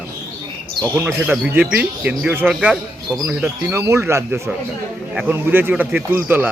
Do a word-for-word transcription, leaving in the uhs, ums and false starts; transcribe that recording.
কখনো সেটা বিজেপি কেন্দ্রীয় সরকার, কখনো সেটা তৃণমূল রাজ্য সরকার। এখন বুঝেছি ওটা তেঁতুলতলা।